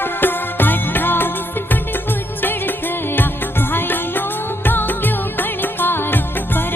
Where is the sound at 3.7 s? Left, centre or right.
Left.